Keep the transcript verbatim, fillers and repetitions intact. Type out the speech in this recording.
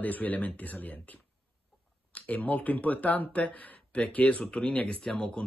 Dei suoi elementi salienti. È molto importante perché sottolinea che stiamo